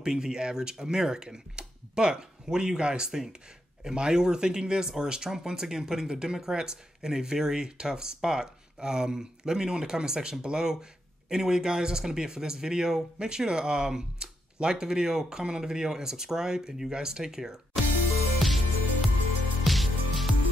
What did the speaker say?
The average American. But what do you guys think? Am I overthinking this, or is Trump once again putting the Democrats in a very tough spot? Let me know in the comment section below. Anyway, guys, that's going to be it for this video. Make sure to like the video, comment on the video, and subscribe, and you guys take care.